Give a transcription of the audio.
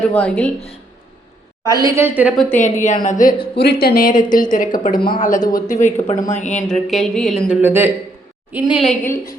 தருவாயில் பள்ளிகள் திறப்பு தேதியானது குறித்த நேரத்தில் திறக்கப்படுமா அல்லது ஒத்திவைக்கப்படுமா என்ற கேள்வி எழுந்துள்ளது. இந்நிலையில்.